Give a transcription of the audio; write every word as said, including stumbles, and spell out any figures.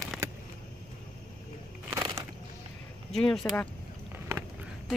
Junior se va.